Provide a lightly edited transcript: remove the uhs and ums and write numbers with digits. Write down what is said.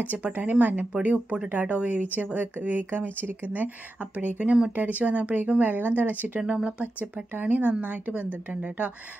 പച്ചപ്പട്ടാണി മഞ്ഞപ്പൊടി ഉപ്പിട്ടിട്ടാട്ടോ വേവിക്കാൻ വെച്ചിരിക്കുന്നത്. അപ്പോഴേക്കും ഞാൻ മുട്ടടിച്ച് വന്നപ്പോഴേക്കും വെള്ളം തിളച്ചിട്ടുണ്ട്. നമ്മളെ പച്ചപ്പട്ടാണി നന്നായിട്ട് വെന്തിട്ടുണ്ട് കേട്ടോ.